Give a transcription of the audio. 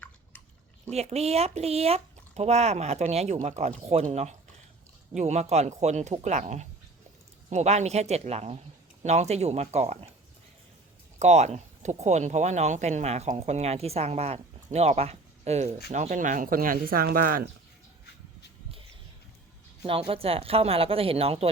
เรียกเลียบเลียบ เพราะว่าหมาตัวเนี้ยอยู่มาก่อนคนเนาะ อยู่มาก่อนคนทุกหลัง หมู่บ้านมีแค่เจ็ดหลัง น้องจะอยู่มาก่อน ก่อนทุกคน เพราะว่าน้องเป็นหมาของคนงานที่สร้างบ้านนึกออกปะเออ น้องเป็นหมาของคนงานที่สร้างบ้าน น้องก็จะเข้ามาแล้วก็จะเห็นน้องตัว